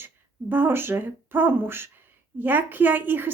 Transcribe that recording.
Boże, pomóż, jak ja ich